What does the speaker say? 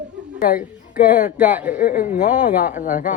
Ke ke ngo nga.